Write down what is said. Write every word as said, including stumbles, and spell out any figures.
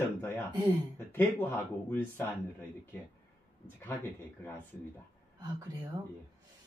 정도야. 네. 대구하고 울산으로 이렇게 이제 가게 될 것 같습니다. 아, 그래요? 예.